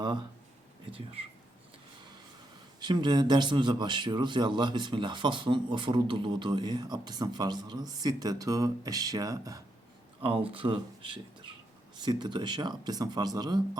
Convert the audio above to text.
Ediyor. Şimdi dersimize başlıyoruz. Ya Allah, Bismillah. Faslun ve furudul vudu'i. Abdestin farzları. Sittetu eşya. Altı şeydir. Sittetu eşya. Abdestin farzları.